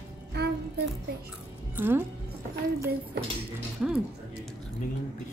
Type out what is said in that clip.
I'm big fish. Hmm? I'm big fish.